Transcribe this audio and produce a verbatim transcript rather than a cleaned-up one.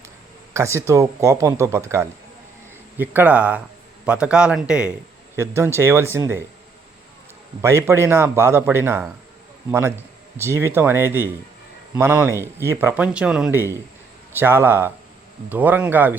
కసితో, కోపంతో బతకాలి. ఇక్కడ బతకాలంటే యుద్ధం చేయవలసిందే. భయపడినా, బాధపడినా మన జీవితం అనేది మనల్ని ఈ ప్రపంచం నుండి చాలా దూరంగా.